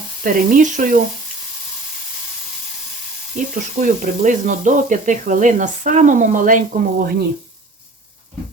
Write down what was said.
Перемішую і тушкую приблизно до 5 хвилин на самому маленькому вогні.